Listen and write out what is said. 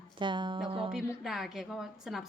เจ้า แล้วก็พี่มุกดาแกก็สนับ